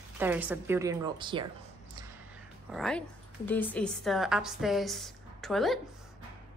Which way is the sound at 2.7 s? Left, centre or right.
Centre.